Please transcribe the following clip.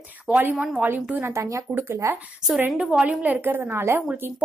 Volume 1 volume 2 நான் தனியாக கொடுக்கல. ஸோ ரெண்டு வால்யூம்ல இருக்கிறதுனால உங்களுக்கு.